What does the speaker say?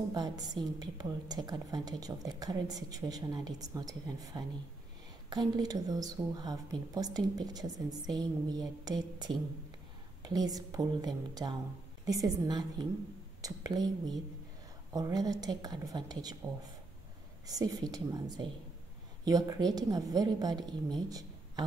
Bad seeing people take advantage of the current situation, and it's not even funny. Kindly to those who have been posting pictures and saying we are dating, please pull them down. This is nothing to play with or rather take advantage of. Si fiti manze. You are creating a very bad image.